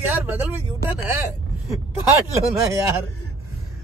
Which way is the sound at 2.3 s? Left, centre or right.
Centre.